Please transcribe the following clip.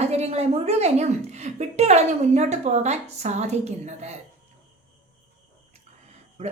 സാഹചര്യങ്ങളെ മുഴുവനും വിട്ടുകളഞ്ഞ് മുന്നോട്ട് പോകാൻ സാധിക്കുന്നത്. ഇവിടെ.